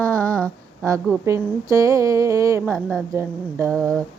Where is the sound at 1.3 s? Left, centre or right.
Centre.